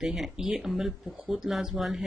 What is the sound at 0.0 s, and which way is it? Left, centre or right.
Speech, centre.